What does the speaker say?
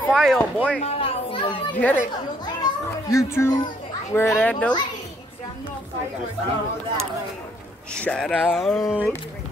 Fire, boy. Get it. YouTube, where that though? Shout out.